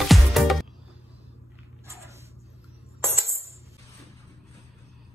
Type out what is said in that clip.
(no speech)